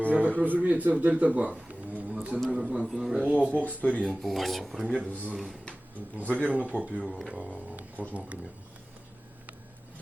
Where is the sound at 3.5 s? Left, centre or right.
Left.